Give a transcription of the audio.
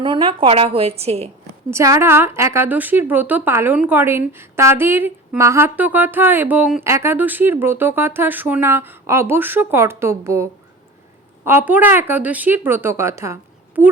বর্ণনা করা হয়েছে। যারা একাদশীর ব্রত পালন করেন তাদের মাহাত্ম্য কথা এবং একাদশীর ব্রতকথা শোনা অবশ্য কর্তব্য। অপরা একাদশীর ব্রতকথা।